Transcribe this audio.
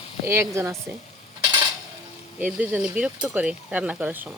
এই একজন আছে, এই দুজনে বিরক্ত করে রান্না করার সময়।